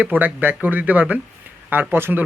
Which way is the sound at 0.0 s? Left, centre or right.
Right.